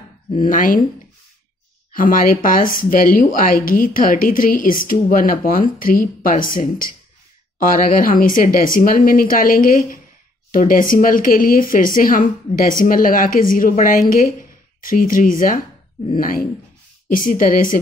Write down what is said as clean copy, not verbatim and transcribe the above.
9। हमारे पास वैल्यू आएगी 33:1/3%। और अगर हम इसे डेसिमल में निकालेंगे तो डेसिमल के लिए फिर से हम डेसिमल लगा के 0 बढ़ाएंगे, 3 3 ज़ा 9। इसी तरह से।